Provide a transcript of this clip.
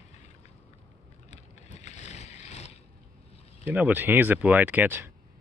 You know, but he's a polite cat.